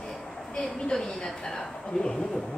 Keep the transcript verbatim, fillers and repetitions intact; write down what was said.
で、緑になったら。